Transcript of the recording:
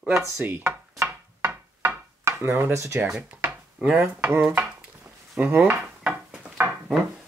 Let's see. No, that's a jacket. Yeah.